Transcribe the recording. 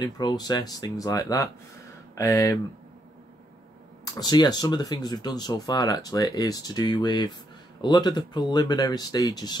Process, things like that. So yeah, some of the things we've done so far actually is to do with a lot of the preliminary stages.